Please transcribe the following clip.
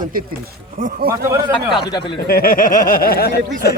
3300।